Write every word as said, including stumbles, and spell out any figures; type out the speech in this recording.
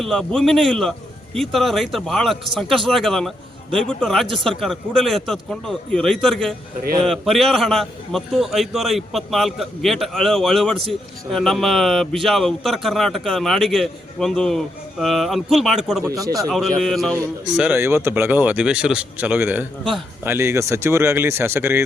ಇಲ್ಲ, ಭೂಮಿನೇ ಇಲ್ಲ. ಈ ಥರ ರೈತರು ಬಹಳ ಸಂಕಷ್ಟದಾಗ ಅದಾನ. ದಯವಿಟ್ಟು ರಾಜ್ಯ ಸರ್ಕಾರ ಕೂಡಲೇ ಎತ್ತೆತ್ಕೊಂಡು ಈ ರೈತರಿಗೆ ಆ, ಪರಿಹಾರ ಹಣ ಮತ್ತು ಐದುನೂರ ಇಪ್ಪತ್ನಾಲ್ಕು ಗೇಟ್ ಅಳ ಅಳವಡಿಸಿ ಆ, ನಮ್ಮ ಬಿಜಾ ಉತ್ತರ ಕರ್ನಾಟಕ ನಾಡಿಗೆ ಒಂದು ಆ, ಅನುಕೂಲ ಮಾಡಿಕೊಡ್ಬೇಕಂತ ಅವರಲ್ಲಿ ನಾವು. ಸರ್, ಇವತ್ತು ಬೆಳಗಾವಿ ಅಧಿವೇಶನ ಚಾಲೂಗಿದೆ. ಅಲ್ಲಿ ಈಗ ಸಚಿವರಿಗಾಗಲಿ ಶಾಸಕರಿಗೆ.